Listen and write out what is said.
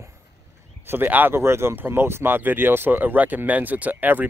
So the algorithm promotes my video, so it recommends it to everybody.